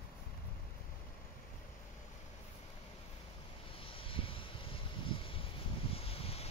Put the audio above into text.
(no speech)